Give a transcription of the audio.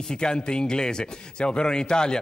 Significante inglese. Siamo però in Italia.